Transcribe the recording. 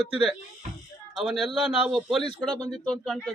ಗೊತ್ತಿದೆ. ಅವನ್ನೆಲ್ಲ ನಾವು ಪೊಲೀಸ್ ಕೂಡ ಬಂದಿತ್ತು ಅಂತ ಕಾಣ್ತದೆ.